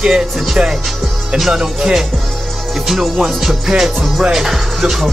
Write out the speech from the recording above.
Scared to die, and I don't care if no one's prepared to ride. Look.